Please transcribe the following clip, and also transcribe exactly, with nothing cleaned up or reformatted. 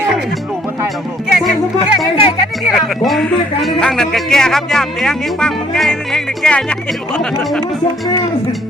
ลูกมันไทยดอกลูก แก้กันแก้กันแก้กันนี่ล่ะ กองด้วยกัน ทางนั้นก็แก้ครับย่ามแดงเฮงบ้างมันใหญ่เฮงได้แก้ใหญ่ เอามาส่งแม่.